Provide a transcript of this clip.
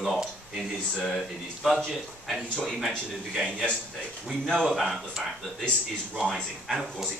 Lot in his budget, and he mentioned it again yesterday. We know about the fact that this is rising, and of course it